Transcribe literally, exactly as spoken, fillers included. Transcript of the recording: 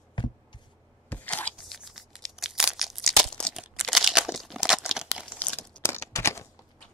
(no speech)